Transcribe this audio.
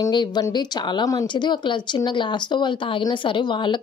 ఇవ్వండి, చాలా మంచిది. ఒక చిన్న గ్లాస్తో వాళ్ళు తాగినా సరే వాళ్ళకి.